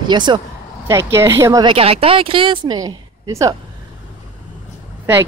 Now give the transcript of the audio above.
Il y a ça. Fait que, il a mauvais caractère, Chris, mais c'est ça. Fait